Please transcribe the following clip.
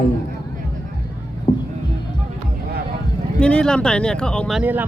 นี่ลำไหนเนี่ยเขาออกมานี่ลำ